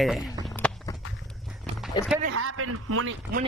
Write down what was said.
It's gonna happen when.